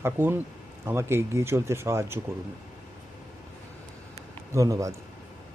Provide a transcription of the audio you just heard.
থাকুন, আমাকে এগিয়ে চলতে সাহায্য করুন। ধন্যবাদ।